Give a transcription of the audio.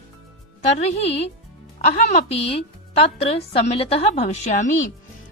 तर्हि अहमपि तत्र सम्मिलितः भविष्यामि।